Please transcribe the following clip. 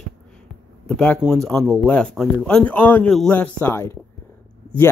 The back one's on the left, on your left side. Yeah.